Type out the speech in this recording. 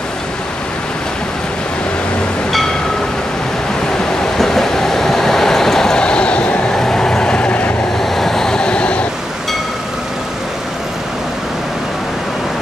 (no speech)